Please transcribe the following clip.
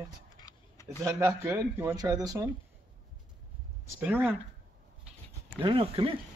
Is that not good? You want to try this one? Spin around. No, no, no, come here.